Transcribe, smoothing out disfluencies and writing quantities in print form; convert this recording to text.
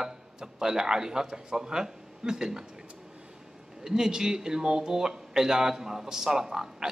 تطلع عليها وتحفظها مثل ما تريد. نجي الموضوع علاج مرض السرطان.